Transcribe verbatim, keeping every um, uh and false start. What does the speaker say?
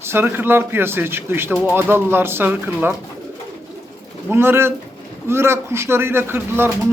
Sarıkırlar piyasaya çıktı. İşte o Adalılar, Sarıkırlar. Bunları Irak kuşlarıyla kırdılar.